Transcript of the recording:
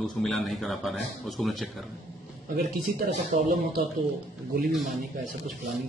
उसको मिलान नहीं करा पा रहे हैं, उसको हम चेक कर रहे हैं। अगर किसी तरह का प्रॉब्लम होता तो गोली भी मारने का ऐसा कुछ प्लानिंग?